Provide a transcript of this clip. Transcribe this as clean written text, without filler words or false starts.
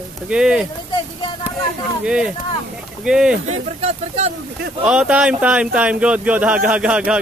Sige. Sige. Sige. Oh, time, time, time. Good, good. Hug, hug, hug, hug.